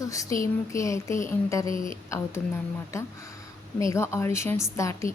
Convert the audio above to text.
So Sreemukhi అయితే enter అవుతుందన్నమాట. Mega auditions దాటి.